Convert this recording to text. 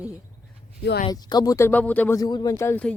જો આ કબૂતર બબૂતર બધું ઉડવાનું ચાલુ થઈ.